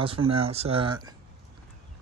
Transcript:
House from the outside.